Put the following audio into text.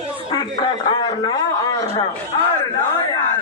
শিক্ষক আর না, আর না, আর নয়।